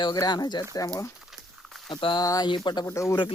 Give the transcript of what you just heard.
वगैरे आणायच्या आहेत, त्यामुळं आता हे पटापट उरकलं.